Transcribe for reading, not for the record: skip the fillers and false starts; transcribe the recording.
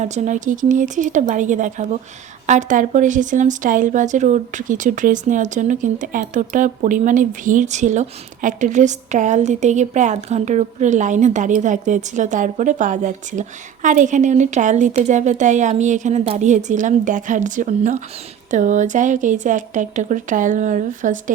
জন্য আর কী কী নিয়েছি সেটা বাড়ি গিয়ে দেখাবো। আর তারপর এসেছিলাম স্টাইল বাজার ওর কিছু ড্রেস নেওয়ার জন্য, কিন্তু এতটা পরিমাণে ভিড় ছিল, একটা ড্রেস ট্রায়াল দিতে গিয়ে প্রায় আধ ঘন্টার উপরে লাইনে দাঁড়িয়ে থাকতে হচ্ছিলো, তারপরে পাওয়া যাচ্ছিলো। আর এখানে উনি ট্রায়াল দিতে যাবে, তাই আমি এখানে দাঁড়িয়েছিলাম দেখার জন্য। তো যাই হোক, এই যে একটা একটা করে ট্রায়াল মারবে। ফার্স্টে।